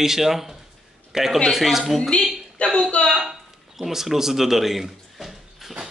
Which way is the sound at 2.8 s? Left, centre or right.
Left.